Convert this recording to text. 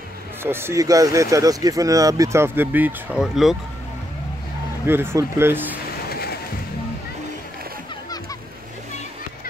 So see you guys later. Just giving you a bit of the beach, how it look. Beautiful place.